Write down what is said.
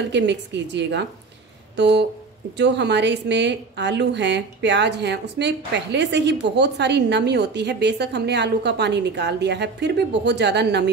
के मिक्स कीजिएगा। तो जो हमारे इसमें आलू हैं, प्याज हैं, उसमें पहले से ही बहुत सारी नमी होती है। बेशक हमने आलू का पानी निकाल दिया है, फिर भी बहुत ज़्यादा नमी।